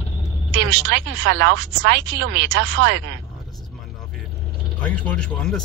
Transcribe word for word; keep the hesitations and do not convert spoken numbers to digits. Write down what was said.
Dem Streckenverlauf zwei Kilometer folgen. Ah, das ist mein Navi. Eigentlich wollte ich woanders.